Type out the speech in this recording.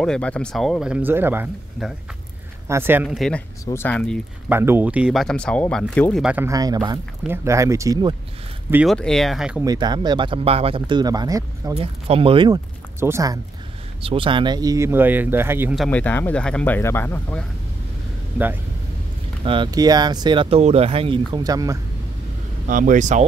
Để 360, 350 là bán. Đấy. Accent cũng thế này, số sàn thì bản đủ thì 360, bản thiếu thì 320 là bán nhé, đời 2019 luôn. Vios E 2018 bây giờ 330, 340 là bán hết các bác nhé. Form mới luôn, số sàn. Số sàn này i10 đời 2018 bây giờ 270 là bán rồi các bác ạ. Đấy. Kia Cerato đời 2016.